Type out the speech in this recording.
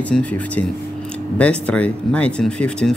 1915. Best 3, 1915.